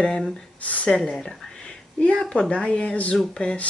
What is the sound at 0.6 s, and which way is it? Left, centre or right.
Speech, left.